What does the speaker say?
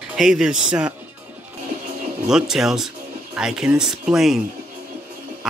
Hey there, son. Look, Tails, I can explain.